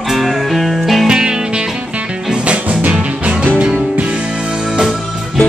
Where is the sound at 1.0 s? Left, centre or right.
Centre.